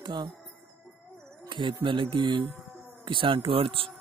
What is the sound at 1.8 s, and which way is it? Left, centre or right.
Speech, right.